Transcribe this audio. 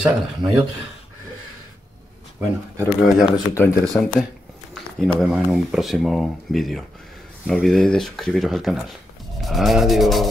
Bisagra, no hay otra. Bueno, espero que os haya resultado interesante y nos vemos en un próximo vídeo. No olvidéis de suscribiros al canal. Adiós.